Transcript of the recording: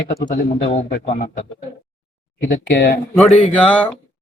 ನಾಯಕತ್ವದಲ್ಲಿ ಮುಂದೆ ಹೋಗ್ಬೇಕು ಅನ್ನೋಂಥದ್ದು ಇದಕ್ಕೆ. ನೋಡಿ, ಈಗ.